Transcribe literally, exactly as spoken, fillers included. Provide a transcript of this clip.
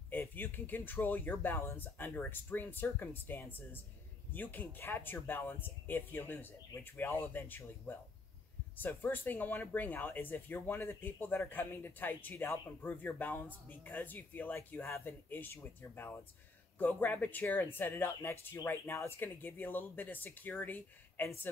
If you can control your balance under extreme circumstances, you can catch your balance if you lose it, which we all eventually will. So first thing I want to bring out is if you're one of the people that are coming to Tai Chi to help improve your balance because you feel like you have an issue with your balance, go grab a chair and set it up next to you right now. It's gonna give you a little bit of security and some